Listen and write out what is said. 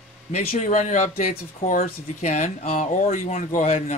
Make sure you run your updates, of course, if you can, or you want to go ahead and